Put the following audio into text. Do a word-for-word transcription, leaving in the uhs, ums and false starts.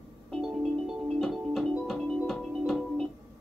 (no speech)